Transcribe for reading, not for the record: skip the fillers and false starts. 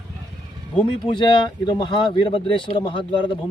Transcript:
ಭೂಮಿ ಪೂಜೆ ಇದು ಮಹಾ ವೀರಭದ್ರೇಶ್ವರ ಮಹಾದ್ವಾರದ ಭೂಮಿ.